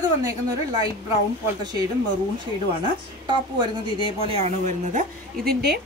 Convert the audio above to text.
ഇത് വന്നേക്കുന്ന ഒരു ലൈറ്റ് ബ്രൗൺ പോലത്തെ ഷെയ്ഡും മെറൂൺ ഷെയ്ഡുമാണ്. ടോപ്പ് വരുന്നത് ഇതേപോലെയാണ് വരുന്നത്. ഇതിന്റെ